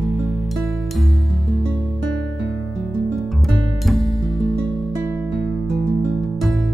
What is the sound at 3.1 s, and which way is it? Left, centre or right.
Music, centre.